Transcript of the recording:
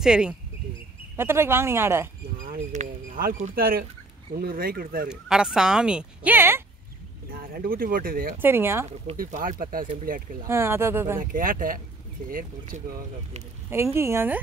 சரிங்க. எத்தனை ரூபாய்க்கு வாங்குனீங்க ஆடை? நான் இது ஆள் கொடுத்தாரு, 300 ரூபாய்க்கு கொடுத்தாரு. அட சாமி, ஏன்? நான் 2 குட்டி போட்டது. சரிங்க. அப்புறம் குட்டி பால் பத்தா செம்பிளி ஆட்கள்லாம். அதான். நான் கேட்டேன், சரி பிடிச்சிக்கோ அப்படின்னு. எங்கேங்க?